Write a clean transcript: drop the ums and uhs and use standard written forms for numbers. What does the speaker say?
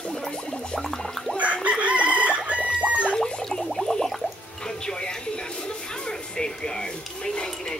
Solution. Paano na si baby? Mag-Joy Antibac with the power of Safeguard. May 99.